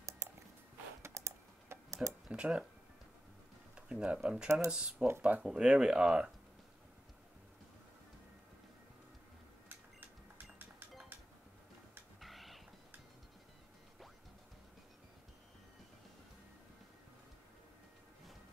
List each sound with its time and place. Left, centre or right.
1.0 s typing: right
2.3 s speech: centre
3.7 s speech: centre
4.9 s speech: right
5.2 s speech: centre
9.7 s camera: right
12.2 s a sound: centre